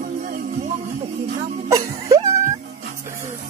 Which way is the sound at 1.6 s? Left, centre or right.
Centre.